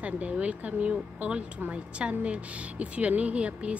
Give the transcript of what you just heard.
And I welcome you all to my channel. If you are new here, please.